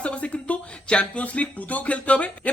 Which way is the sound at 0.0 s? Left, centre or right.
Left.